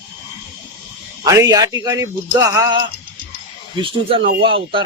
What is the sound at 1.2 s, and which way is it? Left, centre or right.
Speech, centre.